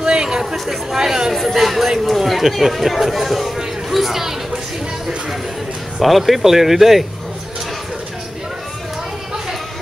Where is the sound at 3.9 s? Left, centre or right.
Centre.